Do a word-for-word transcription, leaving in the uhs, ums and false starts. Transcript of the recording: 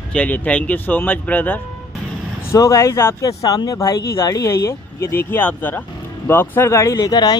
चलिए, thank you so much brother. So guys, आपके सामने भाई की गाड़ी है ये, ये देखिए आप ज़रा, बॉक्सर गाड़ी लेकर आए।